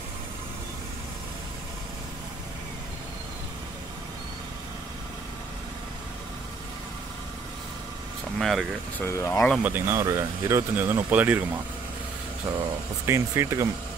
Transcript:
செம்மையாக இருக்குது. ஸோ இது ஆழம் பார்த்திங்கன்னா ஒரு 25 வந்து 30 அடி இருக்குமா. ஸோ 15 ஃபீட்டுக்கு.